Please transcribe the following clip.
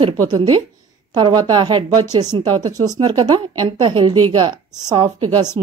సరిపోతుంది. తర్వాత head bath చేసిన తర్వాత చూస్తున్నారు కదా ఎంత హెల్దీగా సాఫ్ట్గా.